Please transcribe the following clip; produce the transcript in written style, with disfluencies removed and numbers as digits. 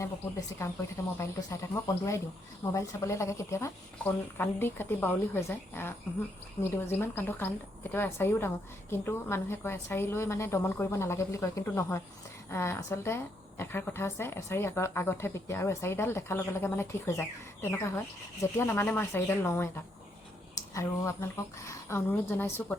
বহুত বেছি কাম কৰি থাকে, মোবাইলটো চাই থাকে, মই কন্দুৱাই দিওঁ। মোবাইল চাবলৈ লাগে কেতিয়াবা কান্দি কাটি বাউলি হৈ যায়। নিদিওঁ, যিমান কান্দ কান্দ। কেতিয়াবা এচাৰিও দাঙো, কিন্তু মানুহে কয় এচাৰি লৈ মানে দমন কৰিব নালাগে বুলি কয়, কিন্তু নহয়। আচলতে এষাৰ কথা আছে, এচাৰি আগতহে বিদ্যা, আৰু এচাৰিডাল দেখাৰ লগে লগে মানে ঠিক হৈ যায়, তেনেকুৱা হয়। যেতিয়া নামানে মই এচাৰিডাল লওঁৱেই তাক। আৰু আপোনালোকক অনুৰোধ জনাইছোঁ।